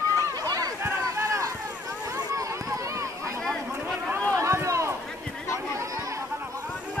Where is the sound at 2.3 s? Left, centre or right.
Right.